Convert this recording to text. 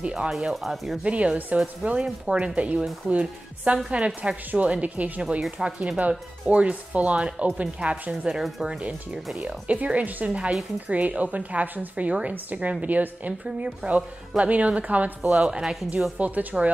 The audio of your videos. So it's really important that you include some kind of textual indication of what you're talking about, or just full-on open captions that are burned into your video. If you're interested in how you can create open captions for your Instagram videos in Premiere Pro, let me know in the comments below and I can do a full tutorial.